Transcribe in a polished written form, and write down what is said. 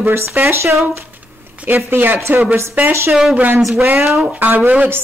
Special. If the October special runs well, I will